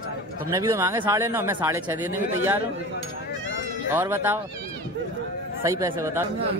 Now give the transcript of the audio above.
तुमने भी तो मांगे 9.5, मैं 6.5 देने भी तैयार हूँ। और बताओ, सही पैसे बताओ।